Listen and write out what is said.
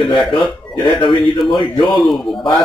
Do Recanto, direto da Avenida Manjolo,